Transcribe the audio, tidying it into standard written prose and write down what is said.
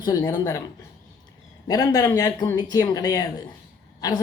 சொல் நிரந்தரம். நிரந்தரம் யாருக்கும் நிச்சயம் கிடையாது. அரச.